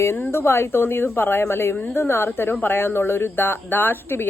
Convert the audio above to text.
എന്ത് വായി തോന്നിയതും പറയാം, അല്ലെ എന്ത് നാറിത്തരവും പറയാന്നുള്ളൊരു ധാർഷ്ട്യം.